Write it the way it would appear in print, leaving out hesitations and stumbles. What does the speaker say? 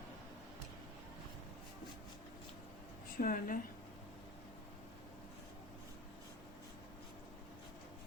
Şöyle.